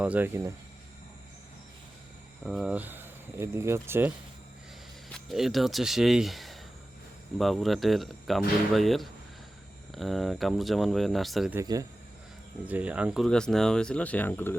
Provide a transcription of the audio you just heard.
পাওয়া যায় কিনা। আর এদিকে হচ্ছে এটা হচ্ছে সেই বাবুরহাটের কামরুল ভাইয়ের, কামরুজ্জামান ভাইয়ের নার্সারি থেকে যে আঙ্কুর গাছ নেওয়া হয়েছিল, সেই আঙ্কুর গাছ।